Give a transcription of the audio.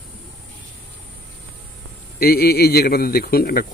এই এই এই জায়গাটাতে দেখুন একটা।